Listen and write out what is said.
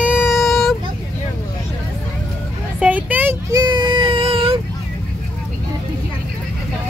Say thank you.